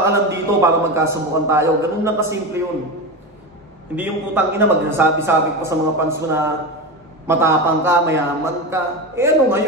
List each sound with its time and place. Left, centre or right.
0.0 s a man's voice: centre
3.9 s a man's voice: centre